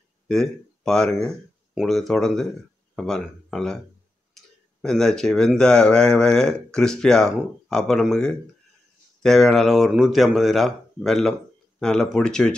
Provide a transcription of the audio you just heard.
இது பாருங்கள், உங்களுக்கு தொடர்ந்து பாருங்கள் நல்லா வெந்தாச்சு. வெந்த வேக வேக கிறிஸ்பி ஆகும். அப்போ நமக்கு தேவையான அளவு ஒரு 150 கிராம் வெல்லம் நல்லா பொடிச்சு வச்சு.